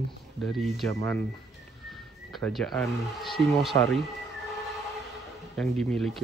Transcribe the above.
Dari zaman Kerajaan Singosari yang dimiliki